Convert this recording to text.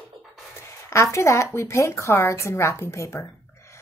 After that, we paint cards and wrapping paper.